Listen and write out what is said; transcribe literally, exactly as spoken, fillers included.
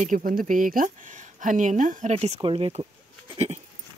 ಬಂದು ಬೇಗ ಹನಿಯನ್ನು ರಟಿಸ್ಕೊಳ್ಬೇಕು.